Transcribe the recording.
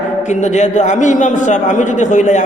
কিন্তু যেহেতু আমি ইমাম সাব, আমি যদি কইলাই।